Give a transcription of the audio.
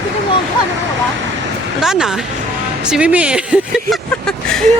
Wala na. Si Mimi.